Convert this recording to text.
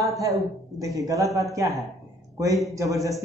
बात है, देखिए गलत बात क्या है, कोई जबरदस्ती।